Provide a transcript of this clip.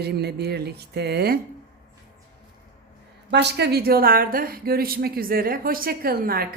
Birlikte. Başka videolarda görüşmek üzere. Hoşça kalın arkadaşlar.